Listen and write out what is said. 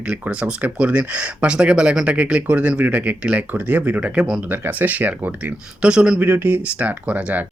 Click করে subscribe করে দিন, পাশে থাকা বেল আইকনটাকে ক্লিক করে দিন, ভিডিওটাকে একটি লাইক করে দিয়ে ভিডিওটাকে বন্ধুদের কাছে শেয়ার করে দিন। তো চলুন ভিডিওটি স্টার্ট করা যাক।